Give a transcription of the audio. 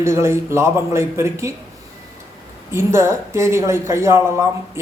லாபங்களை பெருக்கி இந்த தேதிகளை கையாளலாம்.